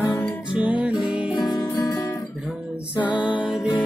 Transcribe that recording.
हम चले हजारे।